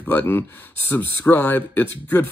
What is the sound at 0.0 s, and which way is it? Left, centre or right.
Speech, left.